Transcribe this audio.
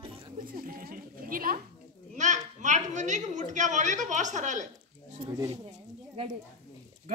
ना माटमुनी की मुटकिया वाली तो बहुत सरल है।